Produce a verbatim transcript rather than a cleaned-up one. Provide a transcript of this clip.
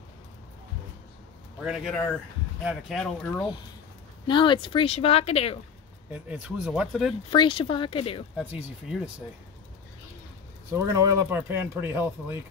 We're gonna get our avocado oil. No, it's free avocado. It, it's who's the what's it in? Free avocado. That's easy for you to say. So we're gonna oil up our pan pretty healthily.